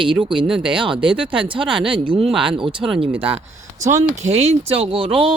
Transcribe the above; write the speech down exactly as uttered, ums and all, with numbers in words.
이루고 있는데요. 네듯한 철화는 육만 오천 원입니다. 전 개인적으로.